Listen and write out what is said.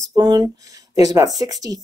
Spoon. There's about 60.